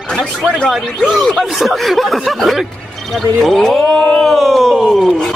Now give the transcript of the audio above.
I swear to God, dude. I'm stuck. Oh!